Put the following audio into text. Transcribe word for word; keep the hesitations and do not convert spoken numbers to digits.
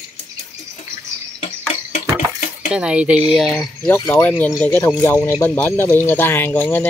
Cái này thì góc độ em nhìn thì cái thùng dầu này bên bển đã bị người ta hàng rồi anh.